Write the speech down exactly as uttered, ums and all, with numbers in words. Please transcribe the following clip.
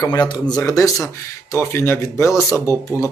Акумулятор не зарядився, то фігня відбилася, бо.